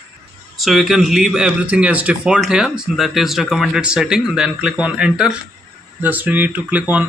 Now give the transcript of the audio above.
So you can leave everything as default here, that is recommended setting, and then click on enter. Just we need to click on